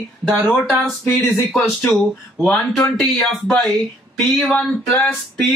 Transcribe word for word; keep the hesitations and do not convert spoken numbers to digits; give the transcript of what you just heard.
The rotor speed is equals to one twenty F by P one plus P.